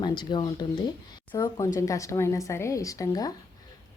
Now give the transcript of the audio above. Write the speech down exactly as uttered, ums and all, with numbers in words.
మంచిగా ఉంటుంది. సో కొంచెం కష్టమైనా సరే ఇష్టంగా.